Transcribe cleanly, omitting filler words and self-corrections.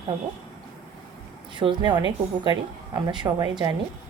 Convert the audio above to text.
খাবো। সজনে অনেক উপকারী, আমরা সবাই জানি।